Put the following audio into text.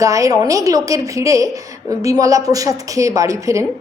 গাঁয়ের অনেক লোকের ভিড়ে বিমলা প্রসাদ খেয়ে বাড়ি ফেরেন।